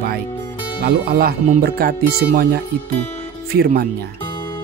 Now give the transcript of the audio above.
Baik. Lalu Allah memberkati semuanya itu, firman-Nya.